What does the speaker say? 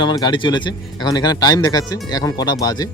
আমার গাড়ি চলেছে। এখন এখানে টাইম দেখাচ্ছে এখন কটা বাজে।